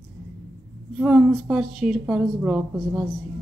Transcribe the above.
Vamos partir para os blocos vazios.